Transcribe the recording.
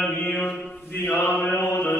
Δυνάμεων.